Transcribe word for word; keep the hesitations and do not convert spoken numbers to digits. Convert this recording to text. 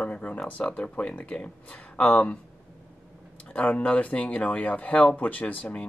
From everyone else out there playing the game. Um, another thing, you know, you have help, which is, I mean,